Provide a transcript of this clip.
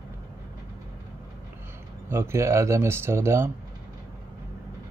Okay، عدم استخدام.